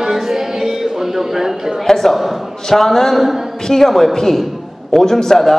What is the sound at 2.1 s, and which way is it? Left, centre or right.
Speech, centre.